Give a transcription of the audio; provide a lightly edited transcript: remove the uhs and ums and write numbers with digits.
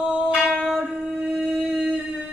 る。